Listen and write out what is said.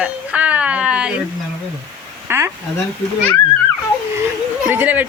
Hi. ఫ్రిడ్జ్లో.